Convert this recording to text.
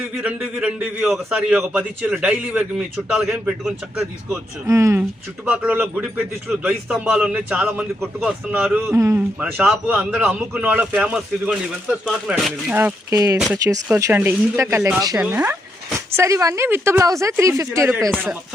ఇవి రెండు, ఇవి రెండు, ఇవి ఒకసారి ఒక 10 చీరలు డైలీ వేర్ మీ చుట్టాలకేం పెట్టుకుని చక్కగా తీసుకోవచ్చు. చుట్టుపక్కల గుడి ప్రతిష్టలు, ద్వయ స్తంభాలు ఉన్నాయి, చాలా మంది కొట్టుకొస్తున్నారు. మన షాపు అందరూ అమ్ముకున్న వాళ్ళు ఫేమస్. ఇదిగోండి, ఇవంతా స్టాక్ మేడం ఇవి. ఓకే, సో చూసుకోవచ్చు అండి ఇంత కలెక్షన్. సార్, ఇవన్నీ with blouse ₹350.